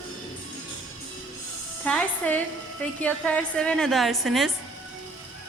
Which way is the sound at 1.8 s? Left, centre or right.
Centre.